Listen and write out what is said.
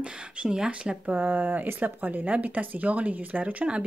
Shuni yaxshilab eslab qolinglar. Bittasi yog'li yuzlar uchun.